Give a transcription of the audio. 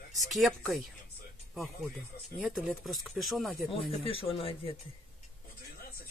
С кепкой, походу. Нет, или это просто капюшон одет Может, на нее? Капюшон одетый.